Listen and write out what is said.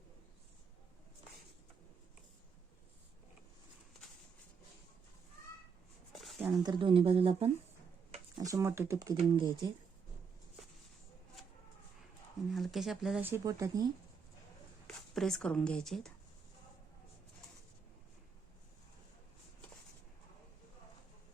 त्यानंतर दोन्ही बाजूला पण असे मोठे टिपके देऊन घ्यायचे आणि हलकेसे आपल्याला असे बोटाने प्रेस करून घ्यायचे.